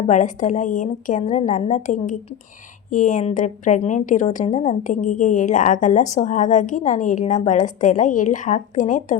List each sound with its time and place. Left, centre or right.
0.1 s a woman's voice: left